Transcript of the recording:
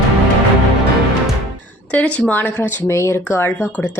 திருச்சி மாநகராட்சி மேயருக்கு அல்வா கொடுத்த